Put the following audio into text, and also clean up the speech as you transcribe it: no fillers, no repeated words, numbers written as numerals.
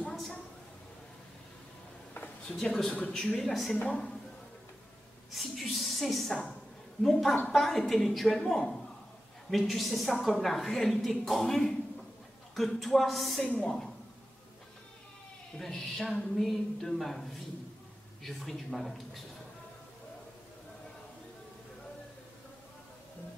Crois ça? Se dire que ce que tu es là, c'est moi. Si tu sais ça, non pas intellectuellement, mais tu sais ça comme la réalité crue, que toi, c'est moi. Eh bien, jamais de ma vie, je ferai du mal à qui que ce soit.